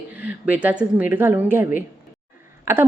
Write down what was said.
बेताचेच मीठ घालून घ्यावे. आता.